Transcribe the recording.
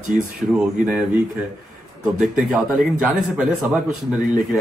चीज़ शुरू होगी, नया वीक है, तो अब देखते हैं क्या होता है। लेकिन जाने से पहले सबा कुछ मेरे लिए लेके।